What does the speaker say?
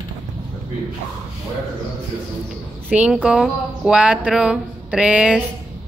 Respiro. No voy a perder la respiración. 5, 4, 3.